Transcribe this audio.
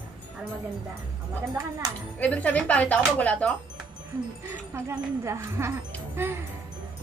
Para maganda. Oh, maganda ka na. Ibig sabihin, pangit ako pag wala to? Maganda.